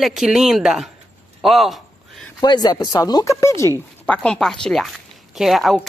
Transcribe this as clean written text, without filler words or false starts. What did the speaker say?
Olha que linda. Ó, pois é, pessoal, nunca pedi para compartilhar. Que é o